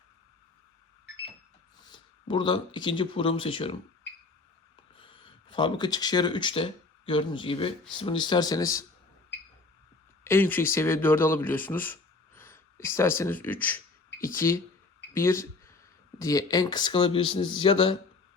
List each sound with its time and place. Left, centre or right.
1.9 s speech: centre
4.9 s speech: centre
10.2 s speech: centre